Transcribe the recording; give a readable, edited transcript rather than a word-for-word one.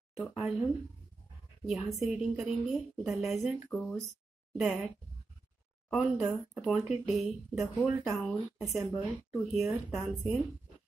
तो आज हम यहाँ से रीडिंग करेंगे। The legend goes that on the appointed day the whole town assembled to hear Tansen.